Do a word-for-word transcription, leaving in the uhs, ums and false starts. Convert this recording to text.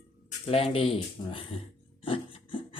แรงดี.